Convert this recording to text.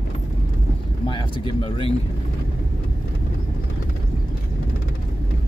Might have to give him a ring.